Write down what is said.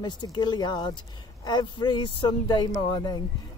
Mr. Gilliard every Sunday morning.